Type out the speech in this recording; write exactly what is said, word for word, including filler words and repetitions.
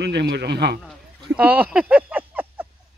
Ờ.